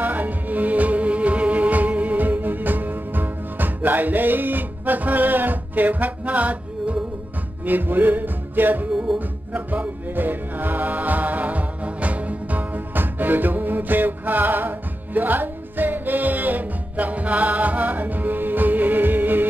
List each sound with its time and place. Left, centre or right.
0.0 s music: right
7.6 s music: right